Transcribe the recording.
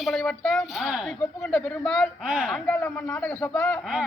வட்டம் ஸ்ரீ கொப்புகொண்ட பெருமாள் அங்காளம்மன் நாடக சபா.